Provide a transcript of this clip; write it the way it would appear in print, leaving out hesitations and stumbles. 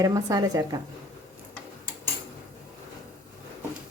ഗരം മസാല ചേർക്കാം.